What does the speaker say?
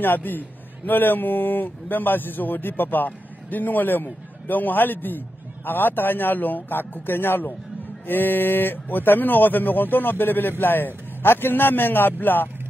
Ɲa bi n'o le mu Nbɛnba Sisoko di papa di nuŋo le mu. Donc hali bi a ka taga ɲa lɔn k'a kukɛ ɲa lɔn. O tamino kɔfɛ mɛ kɔntɔn nɔ belebele bila ye hakilina mɛn k'a bila.